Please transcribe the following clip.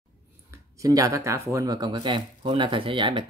Xin chào tất cả phụ huynh và cùng các em. Hôm nay thầy sẽ giải bài.